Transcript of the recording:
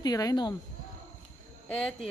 Tir a inawm. E.